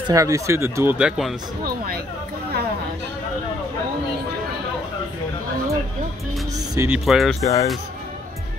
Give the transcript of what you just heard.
To have these two, the dual deck ones. Oh my gosh. Only in Japan. CD players, guys.